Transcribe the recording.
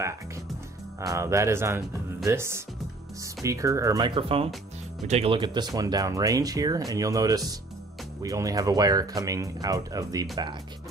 Back. That is on this speaker or microphone. We take a look at this one downrange here, and you'll notice we only have a wire coming out of the back.